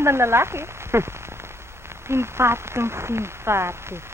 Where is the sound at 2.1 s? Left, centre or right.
Right.